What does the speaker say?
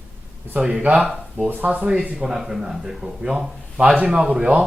그래서 얘가 뭐 사소해지거나 그러면 안 될 거고요. 마지막으로요.